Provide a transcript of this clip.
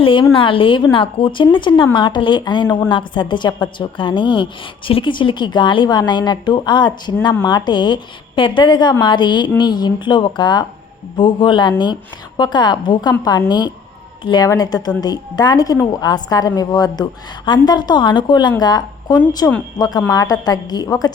లేవు నాకు చిన్న చిన్న మాటలే అని నువ్వు నాకు సర్ది చెప్పచ్చు. కానీ చిలికి చిలికి గాలివానైనట్టు ఆ చిన్న మాటే పెద్దదిగా మారి నీ ఇంట్లో ఒక భూగోళాన్ని, ఒక భూకంపాన్ని లేవనెత్తుతుంది. దానికి నువ్వు ఆస్కారం ఇవ్వవద్దు. అందరితో అనుకూలంగా కొంచెం ఒక మాట తగ్గి ఒక.